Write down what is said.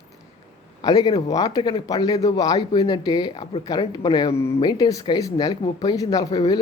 అదే కానీ వాటర్ కనుక పడలేదు, ఆగిపోయిందంటే అప్పుడు కరెంట్ మన మెయింటెనెన్స్ కనీసం నెలకు 30 నుంచి 40 వేలు.